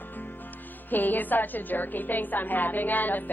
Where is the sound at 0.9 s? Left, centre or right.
Left.